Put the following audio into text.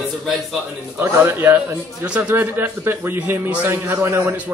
There's a red button in the I got it, yeah. And you also have to edit out the bit where you hear me saying, how do I know when it's